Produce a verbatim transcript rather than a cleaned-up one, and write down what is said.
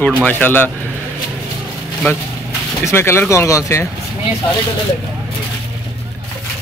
Suit माशाल्लाह। बस इसमें कलर कौन कौन से हैं? इसमें सारे कलर लगे हैं।